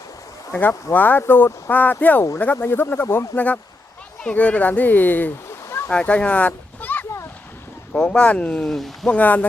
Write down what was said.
นะครับหวาตูดพาเที่ยวนะครับใน YouTube นะครับผมนะครับ นี่คือสถานที่ ชายหาด ของบ้านม่วงงาม.